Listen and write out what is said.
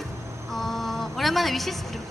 오랜만에 Wishes.